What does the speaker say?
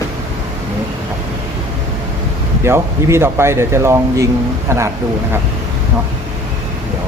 นี้นะครับ เดี๋ยว EP ต่อไปเดี๋ยวจะลองยิงขนาดดูนะครับเนาะ เดี๋ยว